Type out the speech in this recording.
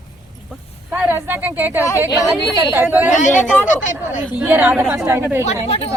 ఇయ్యరాదు first ఆయనకి.